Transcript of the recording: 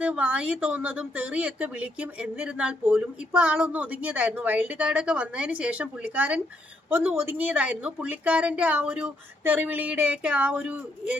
വായി തോന്നുന്നതും തെറിയൊക്കെ വിളിക്കും. എന്നിരുന്നാൽ പോലും ഇപ്പൊ ആളൊന്ന് ഒതുങ്ങിയതായിരുന്നു. വൈൽഡ് കാർഡൊക്കെ വന്നതിന് ശേഷം പുള്ളിക്കാരൻ ഒന്ന് ഒതുങ്ങിയതായിരുന്നു. പുള്ളിക്കാരന്റെ ആ ഒരു തെറിവിളിയുടെയൊക്കെ ആ ഒരു